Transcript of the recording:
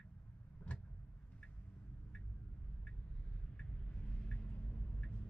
(no speech)